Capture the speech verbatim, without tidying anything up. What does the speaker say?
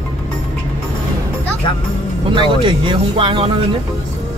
Hôm nay có chỉnh thì hôm qua ngon hơn nhé.